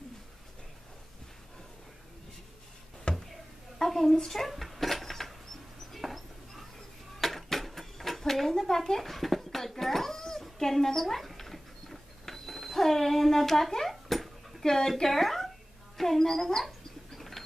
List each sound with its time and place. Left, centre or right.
3.3 s a sound: centre
7.2 s dishes: centre
10.6 s a sound: centre
14.6 s speech: centre
15.0 s speech: centre
17.1 s bird: centre